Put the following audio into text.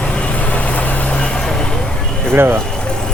इकडे बघा.